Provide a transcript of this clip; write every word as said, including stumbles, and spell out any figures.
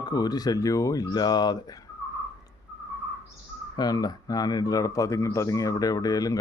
ഒരു ശല്യവും ഇല്ലാതെ. വേണ്ട, ഞാനിതിലവിടെ പതുങ്ങി പതുങ്ങി എവിടെ എവിടെയെങ്കിലും.